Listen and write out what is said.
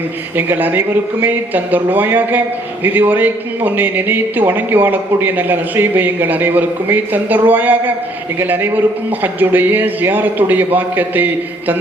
எங்கள் அனைவருக்குமே தந்தருள்வாயாக. இறுதி வரைக்கும் உன்னை நினைத்து வணங்கி வாழக்கூடிய நல்ல நசீபை எங்கள் அனைவருக்குமே தந்தருள்வாயாக. எங்கள் அனைவருக்கும் ஹஜ்ஜுடைய ஜியாரத்துடைய பாக்கியத்தை.